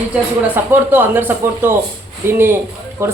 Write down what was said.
Teachers కూడా సపోర్ట్తో, అందరి సపోర్ట్తో దీన్ని.